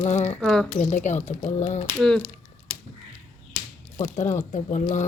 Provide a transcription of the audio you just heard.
வெண்டைக்காய் வத்த போடலாம். கொத்தவரம் வத்த போடலாம்.